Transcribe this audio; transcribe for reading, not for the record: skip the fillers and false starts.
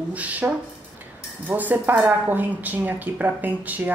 Puxa. Vou separar a correntinha aqui pra pentear.